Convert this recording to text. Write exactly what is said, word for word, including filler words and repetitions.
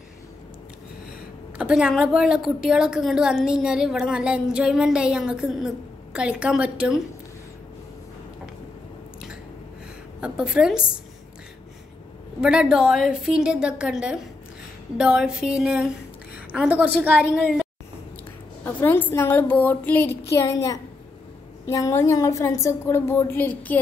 അപ്പോൾ ഞങ്ങളെപ്പോലുള്ള കുട്ടികളൊക്കെ ഇങ്ങോട്ട് വന്നു കഴിഞ്ഞാൽ ഇവിടെ നല്ല എൻജോയ്മെന്റായി ഞങ്ങൾക്ക് കളിക്കാൻ പറ്റും. അപ്പോൾ ഫ്രണ്ട്സ്, ഇവിടെ ഡോൾഫിന്റെ ഇതൊക്കെ ഉണ്ട്, ഡോൾഫിന് അങ്ങനത്തെ കുറച്ച് കാര്യങ്ങളുണ്ട്. അപ്പോൾ ഫ്രണ്ട്സ്, ഞങ്ങൾ ബോട്ടിലിരിക്കുകയാണ്. ഞാൻ ഞങ്ങൾ ഞങ്ങൾ ഫ്രണ്ട്സൊക്കെ കൂടെ ബോട്ടിലിരിക്കുക.